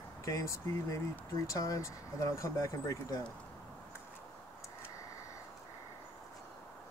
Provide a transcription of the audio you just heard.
Game speed maybe 3 times, and then I'll come back and break it down.